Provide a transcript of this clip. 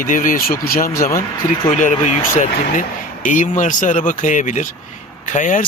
Devreye sokacağım zaman krikoyla arabayı yükselttiğimde eğim varsa araba kayabilir. Kayar.